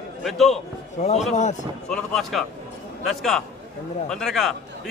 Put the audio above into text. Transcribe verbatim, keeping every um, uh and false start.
भाई दो सोलह सौ पाँच, सोलह सौ पाँच का, दस का, पंद्रह का।